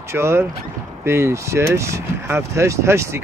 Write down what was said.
Çar, pênc, şeş, heft, heşt, heşt.